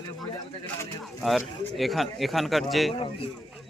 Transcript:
আর এখানকার যে।